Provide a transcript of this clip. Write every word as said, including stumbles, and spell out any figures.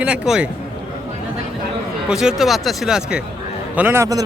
না কই? প্রচুর তো বাচ্চা ছিল আজকে, হলো না আপনাদের?